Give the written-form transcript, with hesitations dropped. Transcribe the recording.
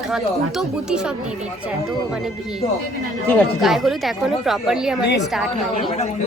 গুতো গুতি সব দিয়ে দিচ্ছে, এত মানে ভিড়। গায়ে হলুদ এখনো প্রপারলি আমাদের স্টার্ট হয়নি।